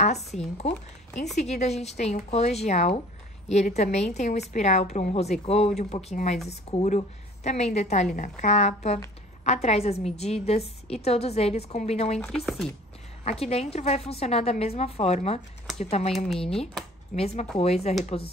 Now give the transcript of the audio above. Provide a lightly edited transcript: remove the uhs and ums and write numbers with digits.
A5. Em seguida, a gente tem o colegial, e ele também tem um espiral para um rose gold, um pouquinho mais escuro. Também detalhe na capa, atrás as medidas, e todos eles combinam entre si. Aqui dentro vai funcionar da mesma forma que o tamanho mini, mesma coisa,